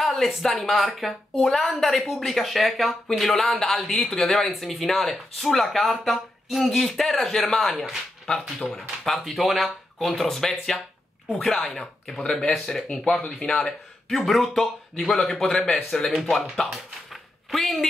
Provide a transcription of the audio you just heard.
Galles, Danimarca, Olanda, Repubblica Ceca, quindi l'Olanda ha il diritto di arrivare in semifinale sulla carta, Inghilterra, Germania, partitona, partitona contro Svezia, Ucraina, che potrebbe essere un quarto di finale più brutto di quello che potrebbe essere l'eventuale ottavo. Quindi